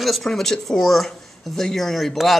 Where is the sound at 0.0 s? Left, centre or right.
Centre.